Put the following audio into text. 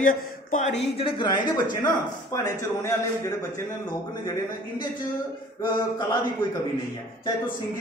ऐ। प्हाड़ी जेह्ड़े ग्राएं दे बच्चे ना, प्हाड़ें च रौह्ने आह्ले जेह्ड़े बच्चे न, लोक न जेह्ड़े न, इं'दे च कला दी कोई कमी नेईं ऐ। चाहे तुस सिंगिंग।